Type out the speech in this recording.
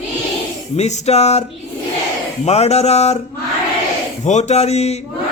Mister, murderer, votary.